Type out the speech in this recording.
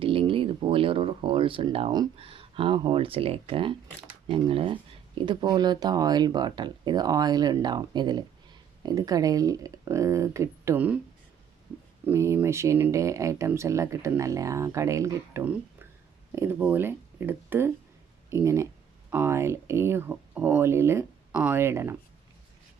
ഇല്ലെങ്കിൽ ഇതുപോലെ ഒരു ഹോൾസ് ഉണ്ടാവും. ആ ഹോൾസിലേക്ക് ഞങ്ങൾ ഇതുപോലത്തെ ഓയിൽ ബോട്ടിൽ, ഇത് ഓയിൽ ഉണ്ടാവും ഇതിൽ. ഇത് കടയിൽ കിട്ടും. ഈ മെഷീനിന്റെ ഐറ്റംസ് എല്ലാം കിട്ടുന്നല്ലേ, ആ കടയിൽ കിട്ടും. ഇതുപോലെ എടുത്ത് ഇങ്ങനെ ഓയിൽ ഈ ഹോളിൽ ഓയിൽ ഇടണം.